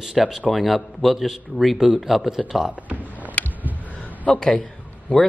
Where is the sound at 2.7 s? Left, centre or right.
Right.